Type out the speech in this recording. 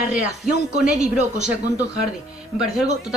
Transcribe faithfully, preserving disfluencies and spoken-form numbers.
La relación con Eddie Brock, o sea, con Tom Hardy, me pareció algo totalmente